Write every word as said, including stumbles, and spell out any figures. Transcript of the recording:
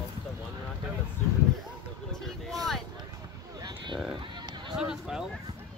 The one rocket that's super Team one. Okay. T B twelve.